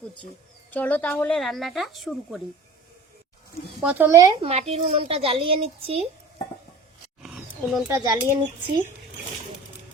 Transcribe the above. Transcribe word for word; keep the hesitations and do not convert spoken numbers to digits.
কুচি। চলো তাহলে রান্নাটা শুরু করি। প্রথমে মাটির উনুনটা জ্বালিয়ে নিচ্ছি। উনুনটা জ্বালিয়ে নিচ্ছি।